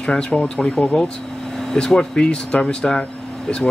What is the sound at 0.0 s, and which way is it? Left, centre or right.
Speech, left.